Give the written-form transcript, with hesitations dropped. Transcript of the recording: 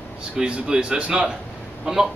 Squeeze the glute. So it's not, I'm not